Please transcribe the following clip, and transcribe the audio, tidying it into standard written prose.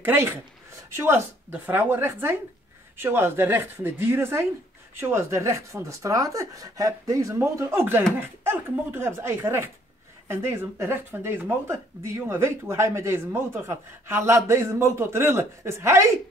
Gekregen. Zoals de vrouwenrecht zijn, zoals de recht van de dieren zijn, zoals de recht van de straten, heeft deze motor ook zijn recht. Elke motor heeft zijn eigen recht. En deze recht van deze motor, die jongen weet hoe hij met deze motor gaat. Hij laat deze motor trillen. Dus hij